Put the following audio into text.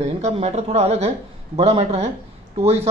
इनका मैटर थोड़ा अलग है, बड़ा मैटर है, तो वो हिसाब।